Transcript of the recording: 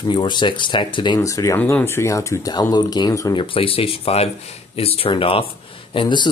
Your Six Tech. Today in this video, I'm going to show you how to download games when your PlayStation 5 is turned off. And this